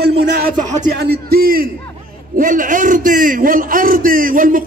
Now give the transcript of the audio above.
والمنافحة عن الدين والعرض والأرض.